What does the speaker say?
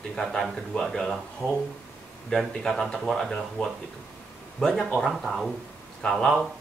Tingkatan kedua adalah how, dan tingkatan terluar adalah what gitu. Banyak orang tahu kalau